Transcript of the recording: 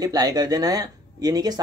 Multiply कर देना है, यानी कि।